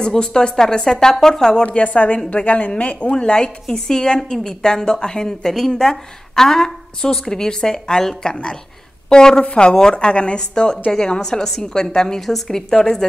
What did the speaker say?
Les gustó esta receta, por favor, ya saben, regálenme un like y sigan invitando a gente linda a suscribirse al canal. Por favor, hagan esto, ya llegamos a los 50,000 suscriptores.